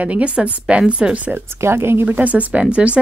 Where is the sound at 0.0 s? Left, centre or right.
Right.